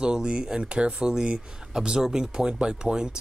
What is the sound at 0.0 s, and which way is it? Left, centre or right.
Speech, right.